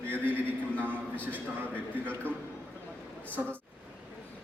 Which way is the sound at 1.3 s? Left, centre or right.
Right.